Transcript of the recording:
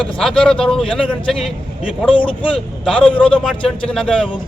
ಸಹಕಾರ ತರೋಣ ಎನ್ನ ಗಂಚಂಗಿ ಈ ಕೊಡವ ಉಡುಪು ದಾರೋ ವಿರೋಧ ಮಾಡ್ಚ ನಂಗೆ.